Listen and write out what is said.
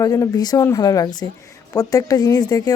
ওই জন্য ভীষণ ভালো লাগছে প্রত্যেকটা জিনিস দেখে।